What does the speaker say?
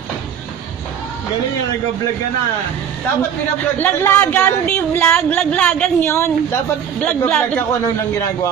Galing nga, nag-vlog ka na. Dapat pinablog. Laglagan, di vlog. Laglagan yon. Dapat Vlog, vlog. Ka kung ano lang ginagawa.